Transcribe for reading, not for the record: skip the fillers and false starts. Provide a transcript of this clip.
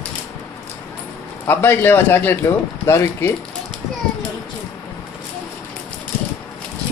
అబ్బాయికి లేవా చాక్లెట్లు దార్విక్కి?